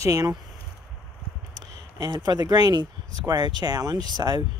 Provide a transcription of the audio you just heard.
Channel and for the Granny Square Challenge. So